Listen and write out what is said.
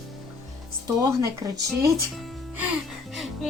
Стогне, кричить.